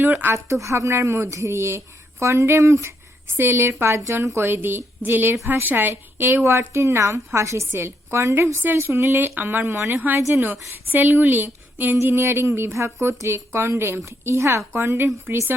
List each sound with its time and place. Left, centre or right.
0.0 s a woman's voice: right
0.3 s speech: right
4.4 s a woman's voice: right
6.4 s a woman's voice: right
10.4 s a woman's voice: right